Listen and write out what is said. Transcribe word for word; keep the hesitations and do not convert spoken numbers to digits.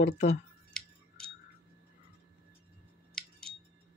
Kwarta.